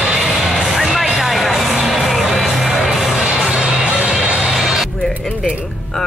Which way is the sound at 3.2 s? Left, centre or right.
Centre.